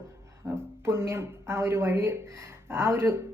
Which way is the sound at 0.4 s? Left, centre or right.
Right.